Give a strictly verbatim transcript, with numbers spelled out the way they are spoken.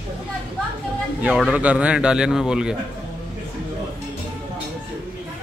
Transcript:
ये ऑर्डर कर रहे हैं इटालियन में बोल के।